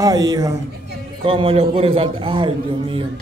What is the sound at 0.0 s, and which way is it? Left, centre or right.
A man's voice, centre.